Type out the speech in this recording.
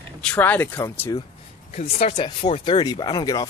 Try to come to, because it starts at 4:30, but I don't get off.